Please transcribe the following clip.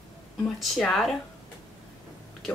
Uma tiara, porque eu